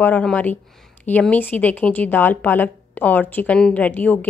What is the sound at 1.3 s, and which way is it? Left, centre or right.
A woman's voice, left.